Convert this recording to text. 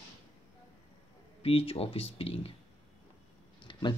Pitch of spring, মানে।